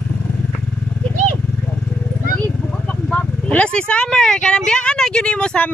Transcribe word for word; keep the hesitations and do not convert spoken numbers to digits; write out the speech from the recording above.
Sige. Ay, bugot akong bag. Wala si Summer, kanang biyaan na gyud nimo, Summer.